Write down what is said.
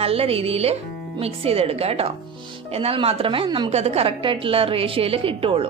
നല്ല രീതിയിൽ മിക്സ് ചെയ്തെടുക്കുക കേട്ടോ. എന്നാൽ മാത്രമേ നമുക്കത് കറക്റ്റായിട്ടുള്ള റേഷ്യോയിൽ കിട്ടുകയുള്ളൂ.